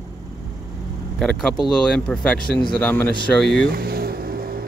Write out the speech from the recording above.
Got a couple little imperfections that I'm going to show you.